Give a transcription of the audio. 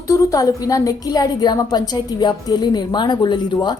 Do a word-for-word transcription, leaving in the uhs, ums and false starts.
ಪುತ್ತೂರು ತಾಲೂಕಿನ ನೆಕ್ಕಿಲಾಡಿ ಗ್ರಾಮ ಪಂಚಾಯಿತಿ ವ್ಯಾಪ್ತಿಯಲ್ಲಿ ನಿರ್ಮಾಣಗೊಳ್ಳಲಿರುವ.